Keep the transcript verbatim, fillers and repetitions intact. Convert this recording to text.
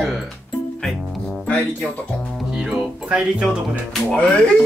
はい。怪力男。ヒーローっぽく。怪力男で。